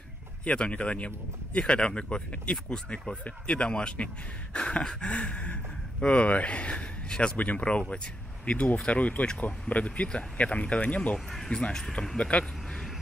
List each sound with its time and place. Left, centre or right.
0.5 s speech: left
11.1 s speech: centre
12.2 s speech: left